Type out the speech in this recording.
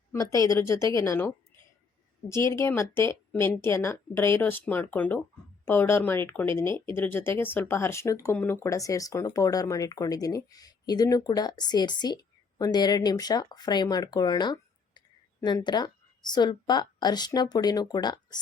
ಮತ್ತು ಇದ್ರ ಜೊತೆಗೆ ನಾನು ಜೀರಿಗೆ ಮತ್ತು ಮೆಂತ್ಯನ ಡ್ರೈ ರೋಸ್ಟ್ ಮಾಡಿಕೊಂಡು ಪೌಡರ್ ಮಾಡಿಟ್ಕೊಂಡಿದ್ದೀನಿ. ಇದ್ರ ಜೊತೆಗೆ ಸ್ವಲ್ಪ ಅರ್ಶಿನದ ಕೊಂಬನ್ನು ಕೂಡ ಸೇರಿಸ್ಕೊಂಡು ಪೌಡರ್ ಮಾಡಿಟ್ಕೊಂಡಿದ್ದೀನಿ. ಇದನ್ನು ಕೂಡ ಸೇರಿಸಿ ಒಂದೆರಡು ನಿಮಿಷ ಫ್ರೈ ಮಾಡ್ಕೊಳ್ಳೋಣ. ನಂತರ ಸ್ವಲ್ಪ ಅರಿಶಿನ ಪುಡಿನೂ ಕೂಡ.